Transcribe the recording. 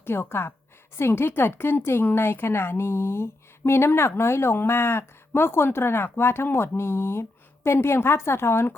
เกี่ยวกับสิ่งที่เกิดขึ้นจริงในขณะนี้ มีน้ำหนักน้อยลงมากเมื่อคุณตระหนักว่าทั้งหมดนี้เป็นเพียงภาพสะท้อน